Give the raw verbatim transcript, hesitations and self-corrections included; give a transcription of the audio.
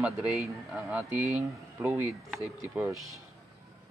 Ma-drain ang ating fluid, safety first.